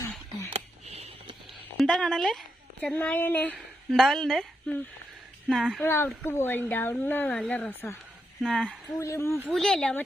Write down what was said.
എന്താ കാണല്? ചെന്നായനെ. ഉണ്ടാവലുണ്ട്. നമ്മൾ അവിടേക്ക് പോകലുണ്ട്. അവിടുന്ന് നല്ല രസാ. പുലിയല്ല.